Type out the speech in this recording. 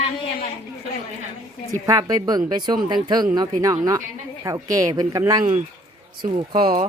สิพาไปเบิ่งไปชมทั้งเทิงเนาะพี่น้องเนาะเฒ่าแก่เพิ่นกำลังสู่ขอ